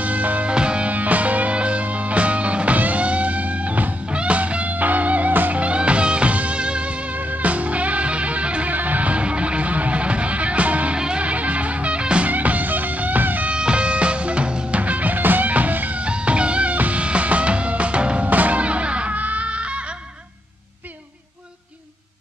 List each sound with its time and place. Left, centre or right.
0.0 s music: right
5.6 s music: right
12.3 s music: right
13.5 s music: right
16.0 s music: right